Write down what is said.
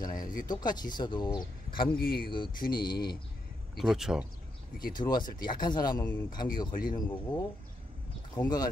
이게 똑같이 있어도 감기 그 균이 이렇게, 그렇죠. 이렇게 들어왔을 때 약한 사람은 감기가 걸리는 거고 건강한.